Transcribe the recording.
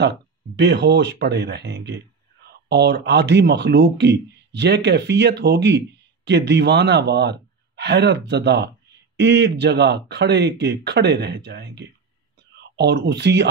तक बेहोश पड़े रहेंगे और आधी मखलूक की यह कैफियत होगी कि दीवानावार हैरत ज़दा एक जगह खड़े के खड़े रह जाएंगे। और उसी।